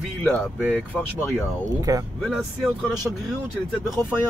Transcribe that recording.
וילה בכפר שמריהו, ולהסיע אותך לשגרירות שנמצאת בחוף הים.